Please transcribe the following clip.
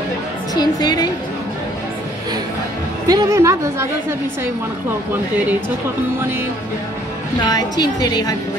10:30. Better than others. Others have been saying 1 o'clock, 1:30, 2 o'clock in the morning. No, 10:30 hopefully.